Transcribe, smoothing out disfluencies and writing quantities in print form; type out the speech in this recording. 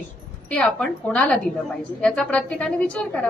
ते आपण कोणाला दिलं पाहिजे याचा प्रत्येकाने विचार करावा.